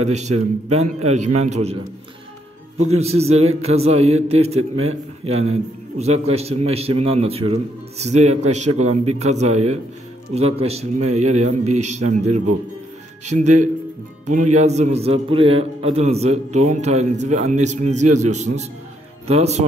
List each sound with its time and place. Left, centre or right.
0.0 s a man's voice: right
3.0 s a man's voice: right